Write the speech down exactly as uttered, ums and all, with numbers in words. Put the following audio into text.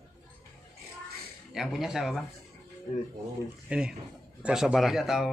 Yang punya siapa, Bang? Ini, Ini kuasa barang. Atau